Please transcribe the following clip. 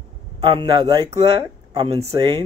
I'm not like that. I'm insane.